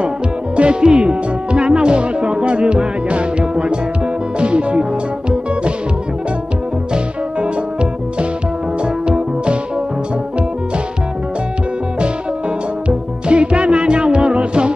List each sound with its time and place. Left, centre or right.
0.6 s speech: right
4.4 s music: right
9.0 s music: right
12.8 s music: right